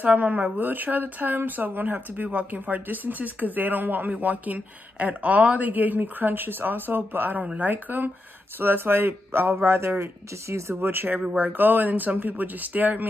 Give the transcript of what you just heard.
So I'm on my wheelchair all the time, so I won't have to be walking far distances because they don't want me walking at all. They gave me crunches also, but I don't like them. So that's why I'll rather just use the wheelchair everywhere I go. And then some people just stare at me.